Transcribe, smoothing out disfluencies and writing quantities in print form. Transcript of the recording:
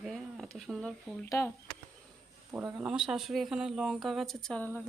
এত সুন্দর ফুলটা পড়ে গেল। আমার শাশুড়ি এখানে লঙ্কা গাছের চারা।